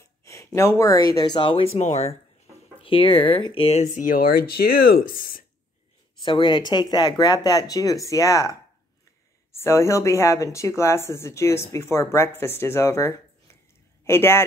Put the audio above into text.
No worry, there's always more. Here is your juice. So we're going to take that, grab that juice, yeah. So he'll be having 2 glasses of juice before breakfast is over. Hey, Daddy.